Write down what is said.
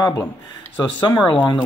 Problem. So somewhere along the